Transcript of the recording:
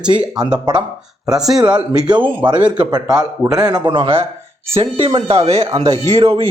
அந்த படம் ரசிகர்களால் மிகவும் வரவேற்கப்பட்டால் உடனே என்ன பண்ணுவாங்க, சென்டிமெண்ட்டாகவே அந்த ஹீரோவையும்